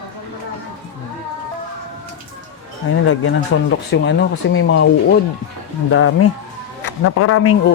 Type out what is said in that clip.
Ay, nilagyan ng Zonrox yung ano kasi may mga uod. Ang dami. Napakaraming uod.